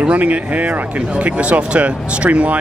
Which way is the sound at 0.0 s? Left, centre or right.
Right.